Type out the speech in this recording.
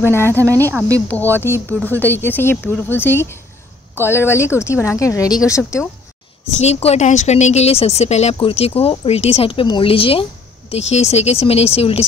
बनाया था मैंने। आप भी बहुत ही ब्यूटीफुल तरीके से ये ब्यूटीफुल सी कॉलर वाली कुर्ती बना के रेडी कर सकते हो। स्लीव को अटैच करने के लिए सबसे पहले आप कुर्ती को उल्टी साइड पे मोड़ लीजिए। देखिए इस तरीके से मैंने इसे उल्टी।